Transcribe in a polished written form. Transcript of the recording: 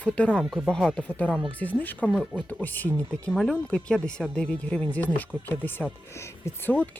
Фоторамки, багато фоторамок зі знижками. От осінні такі малюнки, 59 гривень зі знижкою 50%.